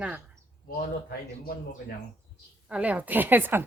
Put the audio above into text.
น่ะ บ่รถไถนี่มันบ่เป็นหยัง อ่ะแล้วแต่สัน